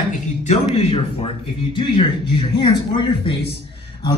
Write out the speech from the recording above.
If you don't use your fork, if you do use your hands or your face, I'll